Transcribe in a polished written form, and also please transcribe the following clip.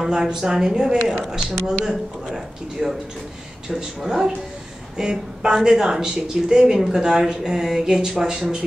Düzenleniyor ve aşamalı olarak gidiyor bütün çalışmalar. Bende de aynı şekilde benim kadar geç başlamış.